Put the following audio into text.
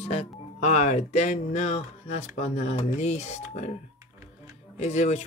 Alright, then now last but not least, where is it? Which